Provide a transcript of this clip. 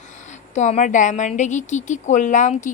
তো আমরা ডায়মন্ডে গিয়ে কী কী করলাম, কী।